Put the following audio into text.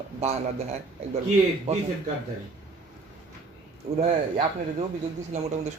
বাহানা দেখায় একবার। কি দিছেন কার? ওরা আপনার যে অভিযোগ দিয়েছিলাম ওটার মধ্যে।